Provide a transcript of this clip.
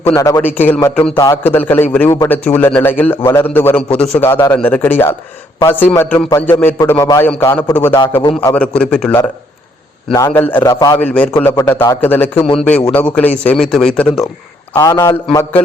நடவடிக்கைகள் மற்றும் தாக்குதல்களை விரிவுபடுத்தியுள்ள நிலையில் வளர்ந்து வரும் பொது சுகாதார நெருக்கடியால் பசி மற்றும் பஞ்சம் ஏற்படும் அபாயம் காணப்படுவதாகவும் அவர் குறிப்பிட்டுள்ளார். நாங்கள் ரஃபாவில் மேற்கொள்ளப்பட்ட தாக்குதலுக்கு முன்பே உணவுகளை சேமித்து வைத்திருந்தோம். ஆனால் மக்கள்